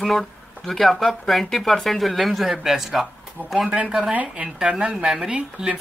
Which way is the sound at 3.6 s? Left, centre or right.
Centre.